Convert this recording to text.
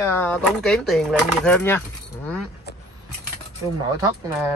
tốn kém tiền làm gì thêm nha. Ừ. Nội thất nè.